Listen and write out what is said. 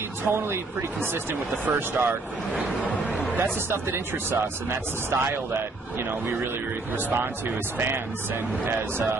Tonally pretty consistent with the first arc. That's the stuff that interests us, and that's the style that, you know, we really respond to as fans and as